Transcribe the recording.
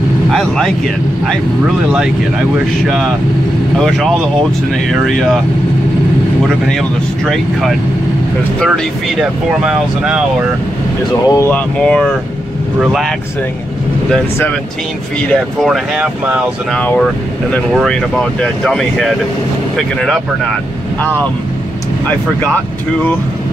I like it. I really like it. I wish all the oats in the area would have been able to straight cut, because 30 feet at 4 miles an hour is a whole lot more relaxing than 17 feet at 4.5 miles an hour and then worrying about that dummy head picking it up or not. I forgot to